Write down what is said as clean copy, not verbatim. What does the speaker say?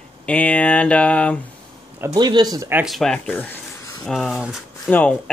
And I believe this is X Factor. No,